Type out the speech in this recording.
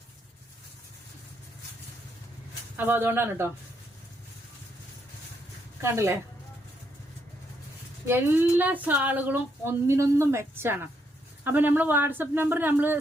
അപ്പൊ അതുകൊണ്ടാണ് കേട്ടോ. കണ്ടില്ലേ, എല്ലാ ഷാളുകളും ഒന്നിനൊന്നും മെച്ചാണ്. അപ്പൊ നമ്മൾ വാട്സപ്പ് നമ്പർ നമ്മൾ